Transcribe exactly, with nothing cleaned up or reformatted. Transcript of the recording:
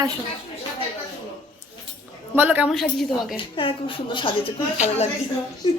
আসো, বলো কেমন সাজিয়েছি তোমাকে? হ্যাঁ, খুব সুন্দর সাজিয়েছে, খুব ভালো লাগছে।